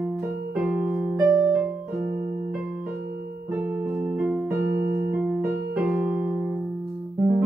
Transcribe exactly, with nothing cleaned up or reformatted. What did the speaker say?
(no speech)